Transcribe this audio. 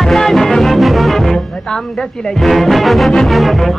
በጣም ደስ ይለኛል።